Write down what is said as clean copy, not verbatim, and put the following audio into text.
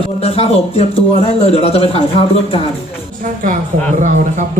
นะครับผมเตรียมตัวได้เลยเดี๋ยวเราจะไปถ่ายภาพร่วมกัน ช่างกลางของเรานะครับ